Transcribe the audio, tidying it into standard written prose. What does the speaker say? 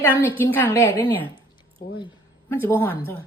ดำเนี่ยกินครั้งแรกเลยเนี่ย โอ้ย มันสิบ่ห่อนซะ